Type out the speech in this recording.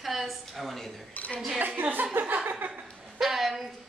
Because I won't either. And Jeremy.